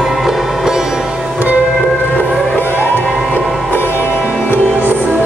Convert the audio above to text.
(no speech)